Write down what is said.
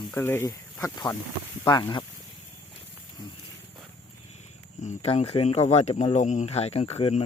ก็เลยพักผ่อนบ้างนะครับ กลางคืนก็ว่าจะมาลงถ่ายกลางคืน